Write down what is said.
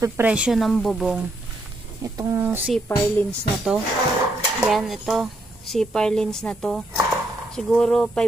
Presyo ng bubong. Itong C-Parlins na to. Yan, ito. C-Parlins na to. Siguro